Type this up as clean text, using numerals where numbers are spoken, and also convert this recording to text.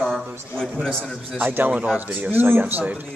Would put us in a position I downloaded all his videos, so I got them saved.